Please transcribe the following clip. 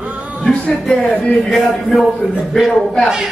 You sit there and then you have the milk and you barrel back.